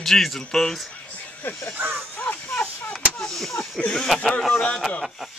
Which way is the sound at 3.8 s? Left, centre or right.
Centre.